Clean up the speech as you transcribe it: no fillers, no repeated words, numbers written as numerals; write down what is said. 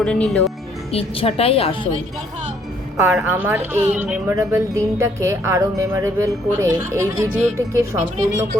করে নিল। ইচ্ছাটাই আসল। আর আমার এই মেমোরেবল দিনটাকে আরও মেমোরেবল করে এই ভিডিওটিকে সম্পূর্ণ।